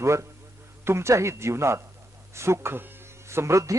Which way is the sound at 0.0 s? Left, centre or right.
Right.